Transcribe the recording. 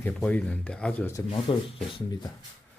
이렇게 보이는데 아주 전망도 좋습니다.